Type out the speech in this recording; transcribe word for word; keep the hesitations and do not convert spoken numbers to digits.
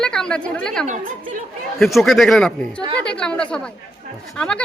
কামড়াচ্ছে, হেরলে কামড়াচ্ছে। কিন্তু চোখে দেখলেন আপনি? চোখে দেখলাম আমরা সবাই। আমাকে।